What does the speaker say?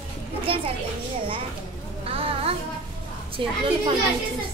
చేతిలో.